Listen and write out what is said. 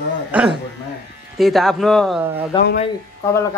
त्यही त, आफ्नो गाउँमै कपाल।